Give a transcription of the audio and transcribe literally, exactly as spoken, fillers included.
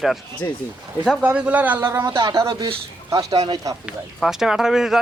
জি জি, এসব গাভিগুলার আল্লাহর রহমতে আঠারো বিশ ফার্স্ট টাইমেই থাকবে ভাই। ফার্স্ট টাইম আঠারো বিশ।